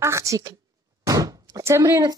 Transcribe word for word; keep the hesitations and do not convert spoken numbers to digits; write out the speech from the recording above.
Article. التمرين.